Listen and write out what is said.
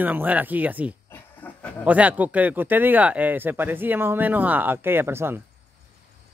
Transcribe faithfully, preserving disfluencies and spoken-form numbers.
Una mujer aquí así. O sea, que, que usted diga, eh, se parecía más o menos a, a aquella persona.